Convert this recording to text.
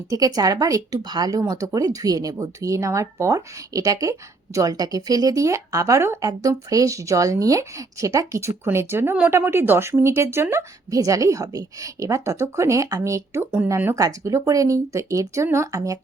থেকে 4 বার একটু ভালো মতো করে ধুয়ে নেব। ধুয়ে নেওয়ার পর এটাকে জলটাকে ফেলে দিয়ে আবারও একদম ফ্রেশ জল নিয়ে সেটা কিছুক্ষণের জন্য, মোটামুটি 10 মিনিটের জন্য ভেজালেই হবে। এবার ততক্ষণে আমি একটু অন্যান্য কাজগুলো করে নিই। তো এর জন্য আমি